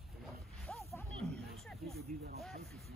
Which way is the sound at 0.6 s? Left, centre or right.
Centre.